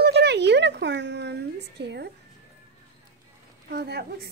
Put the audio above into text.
Look at that unicorn one. That's cute. Oh, that looks